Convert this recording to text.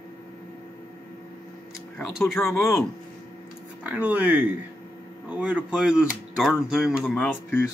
Alto trombone. Finally! A way to play this darn thing with a mouthpiece.